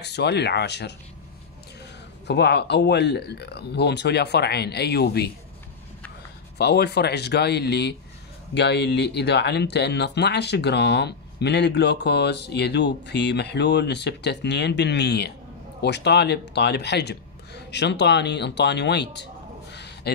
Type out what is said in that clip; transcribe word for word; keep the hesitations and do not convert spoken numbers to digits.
السؤال العاشر. فبقى أول هو مسوي لي فرعين A و B. فاول فرع إيش قايل لي؟ قايل لي إذا علمت ان اثنعش جرام من الجلوكوز يذوب في محلول نسبته اثنين بالمية. وش طالب؟ طالب حجم. شو انطاني؟ انطاني weight.